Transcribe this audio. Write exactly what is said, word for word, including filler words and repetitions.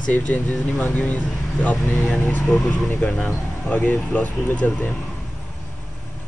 Save changes नहीं मांगी हुई, तो आपने यानी इसको कुछ भी नहीं करना। आगे फिलोसफी पे चलते हैं।